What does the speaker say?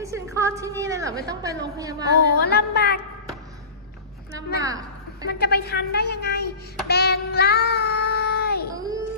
ฉันคลอดที่นี่เลยเหรอไม่ต้องไปโรงพยาบาล โอ้ เลยเหรอ ลำบาก ลำบาก มันจะไปทันได้ยังไง แบ่งเลย